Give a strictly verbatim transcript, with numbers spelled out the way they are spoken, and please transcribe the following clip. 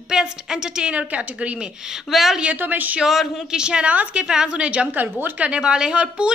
Best entertainer category में। Well, ये तो मैं श्योर हूं कि शहनाज के फैंस उन्हें जमकर वोट करने वाले हैं और पूरे।